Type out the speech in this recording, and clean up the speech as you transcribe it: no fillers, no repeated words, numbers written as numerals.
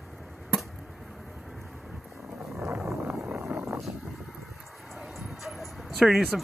Sir, you need some